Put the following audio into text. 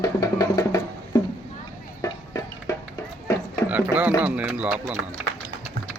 అక్కడే ఉన్నాను నేను, లోపల ఉన్నాను.